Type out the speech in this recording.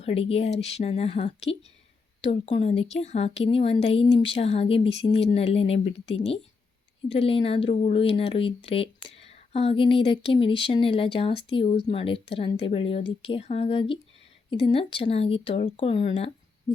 ಅಡುಗೆ ಅರಿಶಿಣನ ಹಾಕಿ ತೊಳ್ಕೊಳೋದಕ್ಕೆ ಹಾಕಿದ್ದೀನಿ. ಒಂದು 5 ನಿಮಿಷ ಹಾಗೆ ಬಿಸಿ ನೀರಿನಲ್ಲೇ ಬಿಡ್ತೀನಿ. ಇದರಲ್ಲಿ ಏನಾದರೂ ಹುಳು ಏನಾದ್ರು ಇದ್ದರೆ, ಹಾಗೆಯೇ ಇದಕ್ಕೆ ಮೆಡಿಷನ್ ಎಲ್ಲ ಜಾಸ್ತಿ ಯೂಸ್ ಮಾಡಿರ್ತಾರಂತೆ ಬೆಳೆಯೋದಕ್ಕೆ. ಹಾಗಾಗಿ ಇದನ್ನು ಚೆನ್ನಾಗಿ ತೊಳ್ಕೊಳ್ಳೋಣ.